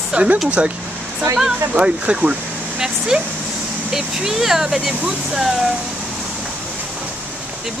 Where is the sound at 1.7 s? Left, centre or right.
Right.